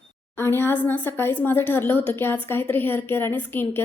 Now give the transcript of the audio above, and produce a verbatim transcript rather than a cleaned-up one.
आणि आज ना सकाळीच माझं ठरलं होतं की आज काहीतरी हेअर केअर आणि स्किन केअर.